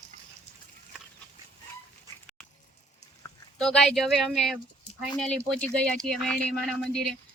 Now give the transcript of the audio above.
તો ગાઈઝ, હવે અમે ફાઇનલી પહોંચી ગયા છીએ મેલડી માના મંદિરે.